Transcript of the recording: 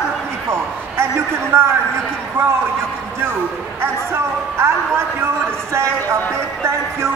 People, and you can learn, you can grow, you can do. And so I want you to say a big thank you.